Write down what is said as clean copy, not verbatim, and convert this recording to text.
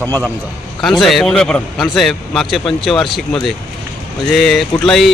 समाज आमचा. खानसाहेब. कोंडव्यापर्यंत. खानसाहेब, मागच्या पंचवार्षिकमध्ये म्हणजे कुठलाही.